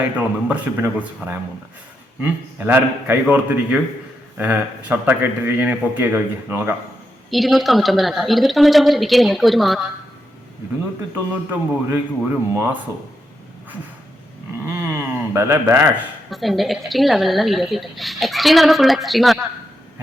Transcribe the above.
ആയിട്ടുള്ള മെമ്പർഷിപ്പിനെ കുറിച്ച് പറയാൻ പോകുന്നത്. എല്ലാവരും കൈകോർത്തിരിക്കൂ, ഷർട്ടൊക്കെ ഇട്ടിരിക്കുന്ന പൊക്കിയൊക്കെ വയ്ക്കുക, നോക്കാം. 299 കേട്ടോ. 299 രൂപയ്ക്ക് നിങ്ങൾക്ക് ഒരു മാസം 299 രൂപയ്ക്ക് ഒരു മാസം. ബല ബാഷ്. എന്റെ എക്സ്ട്രീം ലെവലിലുള്ള വീഡിയോസ് കിട്ടും. എക്സ്ട്രീം എന്ന് പറയുമ്പോൾ ഫുൾ എക്സ്ട്രീം ആണ്.